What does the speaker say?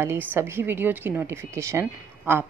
वाली सभी वीडियोज की नोटिफिकेशन आप।